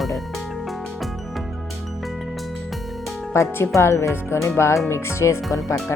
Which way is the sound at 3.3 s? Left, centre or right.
Left.